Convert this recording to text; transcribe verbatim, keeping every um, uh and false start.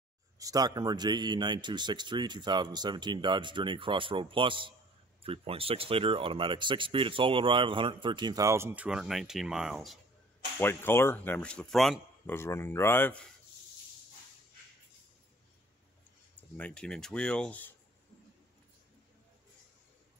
Stock number J E nine two six three, two thousand seventeen Dodge Journey Crossroad Plus, three point six liter automatic six speed. It's all-wheel drive with a hundred thirteen thousand two hundred nineteen miles. White color, damage to the front, those run and drive. nineteen inch wheels.